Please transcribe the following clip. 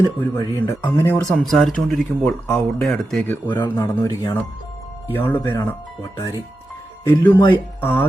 ഒരു വഴിയുണ്ട്. അങ്ങനെ അവർ സംസാരിച്ചുകൊണ്ടിരിക്കുമ്പോൾ അവരുടെ അടുത്തേക്ക് ഒരാൾ നടന്നു വരികയാണ്. ഇയാളുടെ പേരാണ് വട്ടാരി. എല്ലുമായി.